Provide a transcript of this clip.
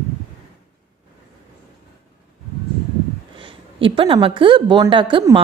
இப்போ நமக்கு போண்டாக்கு